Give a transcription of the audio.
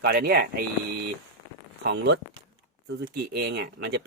ก่อนอันเนี้ยไอ ของรถ ซูซูกิเองอ่ะมันจะ